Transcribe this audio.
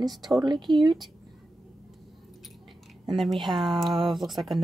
It's totally cute. And then we have, looks like a